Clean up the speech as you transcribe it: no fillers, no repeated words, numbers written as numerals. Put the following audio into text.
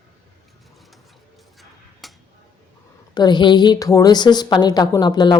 तर हेही थोडेसंच पाणी टाकून आपल्याला.